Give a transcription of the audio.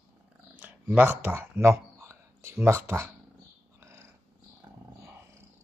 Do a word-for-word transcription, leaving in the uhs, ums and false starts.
Meurs pas, non, tu meurs pas.